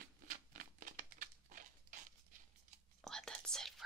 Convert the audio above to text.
Let that sit for